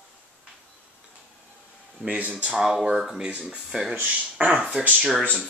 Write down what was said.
Amazing tile work, amazing fixtures and